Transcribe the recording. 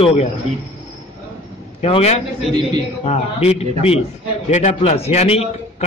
हो गया। क्या हो गया? हाँ, DP, data plus, यानी।